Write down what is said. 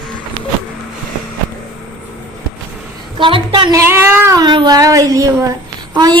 கரெக்டாக நேராக அவனை வர வழியே அவன்.